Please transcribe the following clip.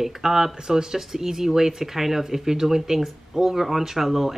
Up. So it's just an easy way to kind of, if you're doing things over on Trello.